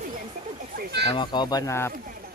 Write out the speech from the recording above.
Ang mga kauban na.